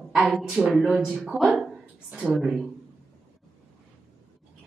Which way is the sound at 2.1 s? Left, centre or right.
Centre.